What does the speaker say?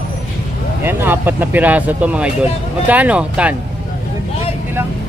Yan, apat na piraso to mga idol. Magkano, Tan?